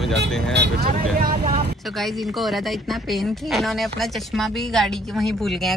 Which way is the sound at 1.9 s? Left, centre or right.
Centre.